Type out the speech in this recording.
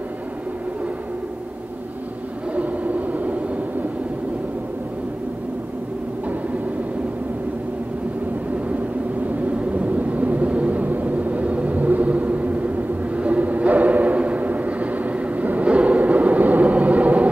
(no speech)